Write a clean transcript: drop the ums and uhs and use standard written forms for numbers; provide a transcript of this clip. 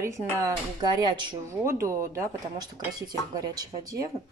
Предварительно горячую воду, да, потому что краситель в горячей воде.